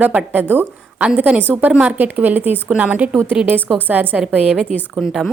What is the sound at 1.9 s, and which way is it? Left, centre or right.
A woman's voice, right.